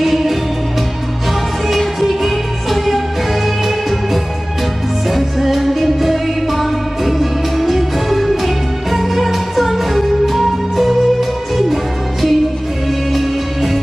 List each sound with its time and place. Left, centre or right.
0.0 s music: centre
1.7 s music: centre